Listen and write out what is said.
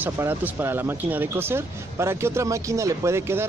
Aparatos para la máquina de coser. ¿Para qué otra máquina le puede quedar?